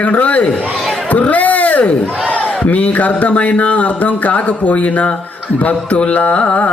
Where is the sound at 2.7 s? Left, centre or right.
Left.